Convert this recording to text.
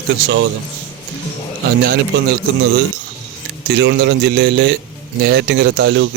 സ്വാഗതം. ഞാനിപ്പോൾ നിൽക്കുന്നത് തിരുവനന്തപുരം ജില്ലയിലെ നെയ്യാറ്റിൻകര താലൂക്ക്.